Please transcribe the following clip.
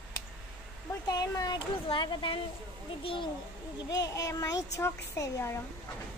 Burada elma ağacımız var ve ben dediğim gibi elmayı çok seviyorum.